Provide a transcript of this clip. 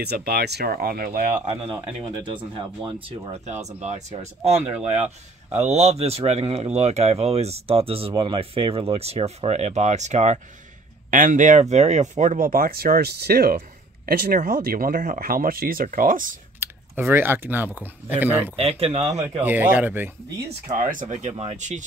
It's a boxcar on their layout. I don't know anyone that doesn't have 1, 2, or 1,000 boxcars on their layout. I love this Reading look. I've always thought this is one of my favorite looks here for a boxcar. And they are very affordable boxcars too. Engineer Hall, do you wonder how much these are cost? A very economical. They're very economical. Yeah, well, gotta be. These cars, if I get my cheat